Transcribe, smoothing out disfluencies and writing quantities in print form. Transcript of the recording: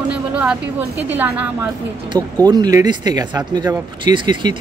उन्हें बोलो आप ही बोल के दिलाना हमारे को ये चीज़। तो कौन लेडीज़ थे क्या साथ में जब आप चीज़ किसकी थी?